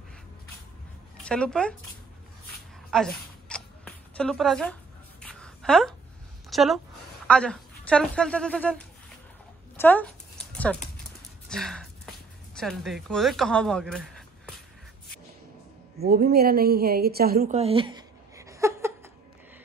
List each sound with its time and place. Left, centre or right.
1.1 s speech: centre
2.9 s zipper: centre
5.2 s a sound: centre
6.5 s speech: centre
9.8 s a sound: centre
11.4 s speech: centre
16.0 s a woman's voice: right; by 18.9 s centre